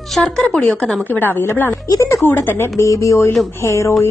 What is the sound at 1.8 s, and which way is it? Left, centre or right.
A woman's voice, left.